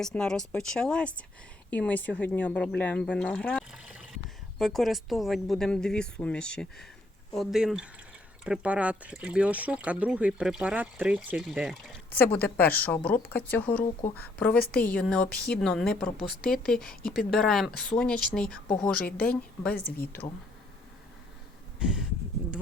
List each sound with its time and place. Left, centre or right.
0.0 s speech: centre
18.9 s speech: left
19.2 s speech: centre
19.7 s speech: left
21.8 s a sound: centre